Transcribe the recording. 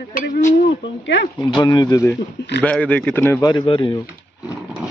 तेरे भी मुंह होता हूँ क्या? बन्नी दे दे। बैग दे कितने भारी भारी हो।